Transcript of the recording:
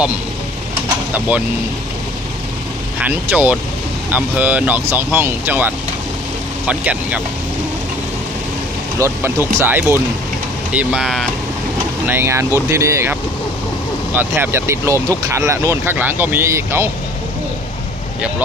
ม ตำบล หันโจดอำเภอหนองสองห้องจังหวัด ขอนแก่นครับ รถบรรทุกสายบุญ ที่มา ในงานบุญที่นี่ครับ ก็แทบจะติดลมทุกคันละนู่นข้างหลังก็มีอีกเอา เรียบร้อย